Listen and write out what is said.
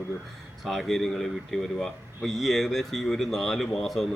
ഒരു സാഹചര്യങ്ങളിൽ വീട്ടിൽ വരിക. അപ്പോൾ ഈ ഏകദേശം ഈ ഒരു 4 മാസം.